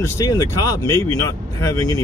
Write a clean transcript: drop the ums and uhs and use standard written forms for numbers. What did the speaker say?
Understand the cop maybe not having any